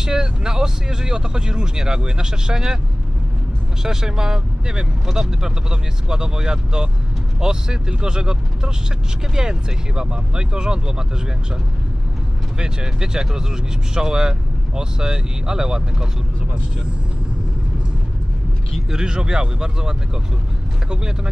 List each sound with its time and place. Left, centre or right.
0.0 s speech: right
3.8 s speech: centre
12.5 s speech: right
18.9 s speech: right